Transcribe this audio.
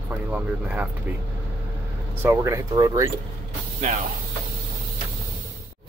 For any longer than they have to be. So we're gonna hit the road right now.